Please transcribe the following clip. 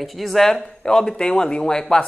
De zero, eu obtenho ali uma equação.